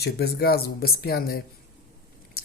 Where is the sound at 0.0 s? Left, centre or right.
Left.